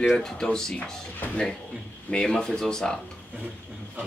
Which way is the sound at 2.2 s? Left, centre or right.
Centre.